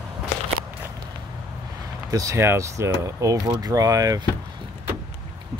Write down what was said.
This has the overdrive.